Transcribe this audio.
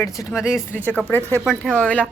बेडशीटमध्ये इस्त्रीचे कपडे हे पण ठेवावे लागतात.